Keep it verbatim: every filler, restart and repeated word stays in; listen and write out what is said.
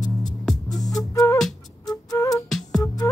(no speech)